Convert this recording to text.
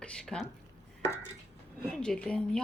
Akışkan. Önceden.